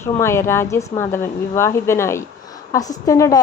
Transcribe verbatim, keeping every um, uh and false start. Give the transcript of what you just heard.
ഡയറക്ടറുമായ രാജേഷ് മാധവൻ വിവാഹിതനായി. അസിസ്റ്റന്റ്.